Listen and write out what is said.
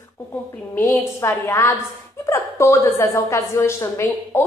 com comprimentos variados e para todas as ocasiões também. Ou